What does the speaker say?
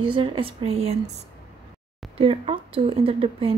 User experience. There are two interdependent.